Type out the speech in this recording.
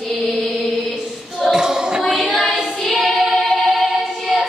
Что буйной сече.